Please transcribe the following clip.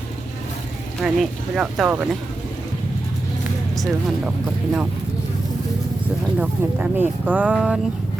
วันนี้ไปเลาะต่อไปนะ ซื้อฮอนดอกก่อนพี่น้อง ซื้อฮอนดอกให้ตาเมฆก่อน